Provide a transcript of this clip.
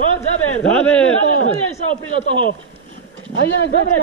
Záber! Záber! Záber, podívej sa opri do toho. A ideme. Dobre.